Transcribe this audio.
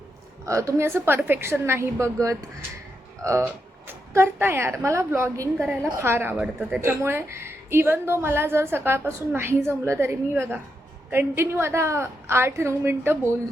तुम्ही असं परफेक्शन नाही बघत करता यार. मला व्लॉगिंग करायला फार आवडतं, त्याच्यामुळे इवन दो मला जर सकाळपासून नाही जमलं तरी मी बघा कंटिन्यू आता 8-9 मिनटं.